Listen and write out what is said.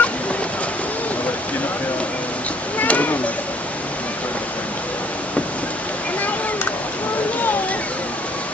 Aber ich gehe nachher zum Bürgermeister.